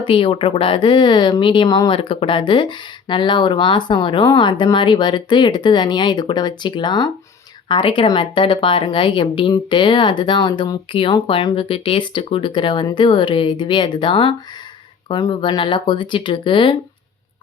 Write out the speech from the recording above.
தீயை விட்டுறக்கூடாது, மீடியமாகவும் வறுக்கக்கூடாது. நல்லா ஒரு வாசம் வரும். அந்த மாதிரி வறுத்து எடுத்து தனியாக இது கூட வச்சுக்கலாம். அரைக்கிற மெத்தடு பாருங்கள் எப்படின்ட்டு, அதுதான் வந்து முக்கியம். குழம்புக்கு டேஸ்ட்டு கொடுக்குற வந்து ஒரு இதுவே அதுதான். குழம்பு நல்லா கொதிச்சிட்ருக்கு.